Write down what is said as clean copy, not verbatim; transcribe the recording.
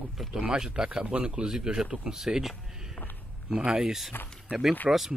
Para tomar, já tá acabando, inclusive eu já tô com sede. Mas é bem próximo.